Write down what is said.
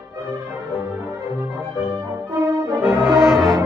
(no speech)